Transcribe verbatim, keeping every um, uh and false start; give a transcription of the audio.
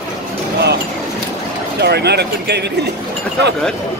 Oh, sorry, mate, I couldn't keep it in. It's all good.